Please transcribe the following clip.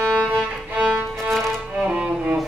(no speech)